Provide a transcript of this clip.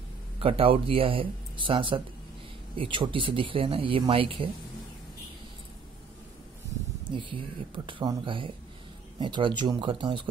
Cutout दिया है, साथ साथ एक छोटी सी दिख रही है ना, ये माइक है। देखिए ये पट्रॉन का है। मैं थोड़ा जूम करता हूँ इसको।